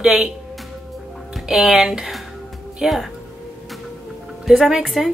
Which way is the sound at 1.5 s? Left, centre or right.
Centre.